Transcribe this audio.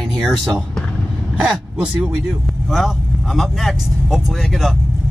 Here, so yeah, we'll see what we do. Well, I'm up next. Hopefully I get a